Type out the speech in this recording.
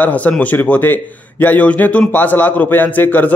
हसन मुश्रीफ होते. या योजनेतून 5 लाख रुपयांचे कर्ज.